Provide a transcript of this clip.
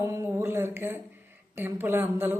அவங்க ஊரில் இருக்க டெம்பிளை அந்தளவுக்கு.